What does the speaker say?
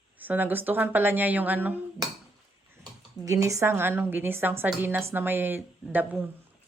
So nagustuhan pala niya yung ano, ginisang sardinas na may dabong.